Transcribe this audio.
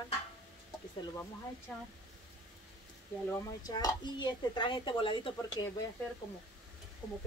Que se lo vamos a echar. Ya lo vamos a echar. Y traje este voladito porque voy a hacer como